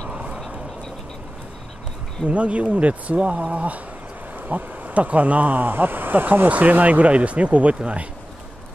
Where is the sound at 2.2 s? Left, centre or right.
Right.